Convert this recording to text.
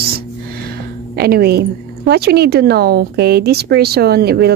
Anyway, what you need to know, okay, this person will